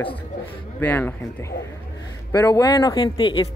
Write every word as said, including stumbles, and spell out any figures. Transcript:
Véanlo, gente. Pero bueno, gente.